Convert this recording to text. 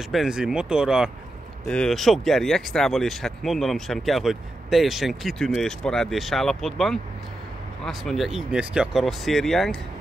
Benzin motorral, sok gyári extrával, és hát mondanom sem kell, hogy teljesen kitűnő és parádés állapotban. Azt mondja, így néz ki a karosszériánk.